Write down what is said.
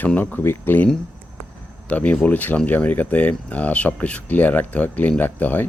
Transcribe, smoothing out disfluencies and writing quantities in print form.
খুবই ক্লিন। তো আমি বলেছিলাম যে আমেরিকাতে সব কিছু ক্লিয়ার রাখতে হয়, ক্লিন রাখতে হয়।